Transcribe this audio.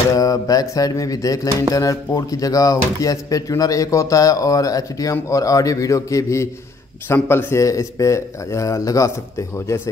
Back side में भी देख लें, इंटरनेट पोर्ट की जगह होती है। इस पर ट्यूनर एक होता है और HDM और ऑडियो वीडियो के भी सैंपल से इस पर लगा सकते हो। जैसे।